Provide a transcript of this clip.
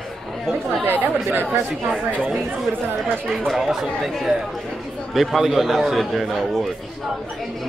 Think about that. That would have been a press conference. We would have sent out a press release. But I also think that they probably gonna announce it during the awards. The